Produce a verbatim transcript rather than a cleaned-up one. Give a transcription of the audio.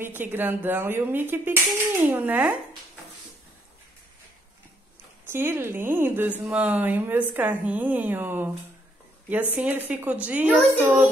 Mickey grandão e o Mickey pequenininho, né? Que lindos, mãe, os meus carrinhos. E assim ele fica o dia todo.